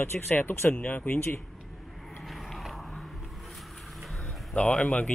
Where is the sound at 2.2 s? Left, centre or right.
Centre.